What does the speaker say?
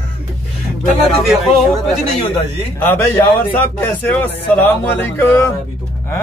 तला ते देखो, कुछ नहीं होता जी। हाँ भाई यावर साहब कैसे हो? अस्सलाम वालेकुम।